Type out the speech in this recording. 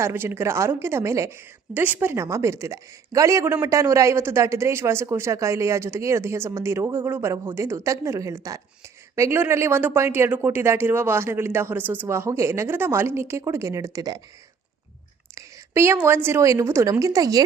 ಸಾರ್ವಜನಿಕರ ಆರೋಗ್ಯದ ಮೇಲೆ ದುಷ್ಪರಿಣಾಮ ಬೀರುತ್ತಿದೆ. ಗಾಳಿಯ ಗುಣಮಟ್ಟ 150 ದಾಟಿದರೆ ಶ್ವಾಸಕೋಶ ಕಾಯಿಲೆಯ ಜೊತೆಗೆ ಹೃದಯ ಸಂಬಂಧಿ ರೋಗಗಳು ಬರಬಹುದೆಂದು ತಜ್ಞರು ಹೇಳುತ್ತಾರೆ. ಬೆಂಗಳೂರಿನಲ್ಲಿ 1.2 ಕೋಟಿ ದಾಟಿರುವ ವಾಹನಗಳಿಂದ ಹೊರಸೂಸುವ ಹೊಗೆ ನಗರದ ಮಾಲಿನ್ಯಕ್ಕೆ ಕೊಡುಗೆ ನೀಡುತ್ತಿದೆ. PM 10 ಎನ್ನುವುದು ನಮಗಿಂತ.